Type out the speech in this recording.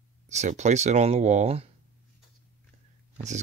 So place it on the wall. This is